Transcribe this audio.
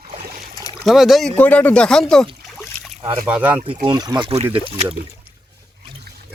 জামাই দেই কইটা একটু দেখান তো। আর বাজান, তুই কোন সময় কইরে দেখতে যাবি?